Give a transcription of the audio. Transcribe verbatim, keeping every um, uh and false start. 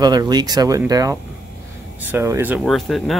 Other leaks, I wouldn't doubt. So is it worth it? No.